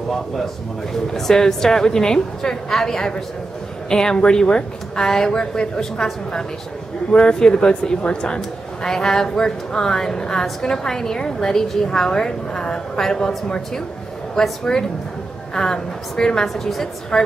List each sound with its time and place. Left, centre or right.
1.1 s a woman's voice: centre
7.1 s a woman's voice: centre
14.3 s a woman's voice: centre